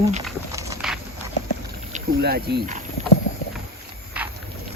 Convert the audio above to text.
ફુલાજી.